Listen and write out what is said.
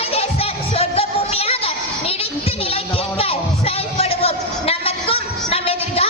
தேசம் சொர்க்க பூமியாக நீடித்து நிலைத்திருக்க செயல்படுவோம். நமக்கும் நம் எதிர்கால.